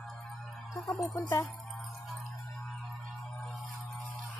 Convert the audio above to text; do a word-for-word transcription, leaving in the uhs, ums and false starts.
Saan ka pupunta?